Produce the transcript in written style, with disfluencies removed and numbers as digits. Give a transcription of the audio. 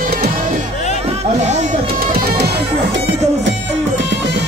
العمدة.